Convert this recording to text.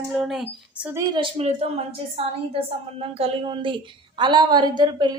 లోనే సుధీర్ రష్మిలతో మంచి సన్నిహిత సంబంధం కలిగి ఉంది. అలా వారిద్దరూ పెళ్లి.